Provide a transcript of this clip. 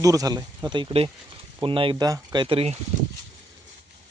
दूर झालं आहे. आता इकडे पुन्हा एकदा काहीतरी.